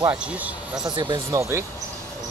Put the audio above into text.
Płacisz na stacjach benzynowych.